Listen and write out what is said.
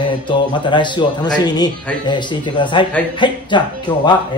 また来週を楽しみに、していてください。はい、じゃあ今日は、